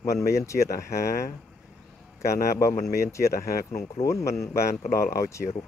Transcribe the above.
មិនមានជាតិអាហារ កាលណាបើមិនមានជាតិអាហារក្នុងខ្លួន មិនបានផ្ដល់ឲ្យជារស។